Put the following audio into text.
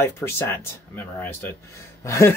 I memorized it.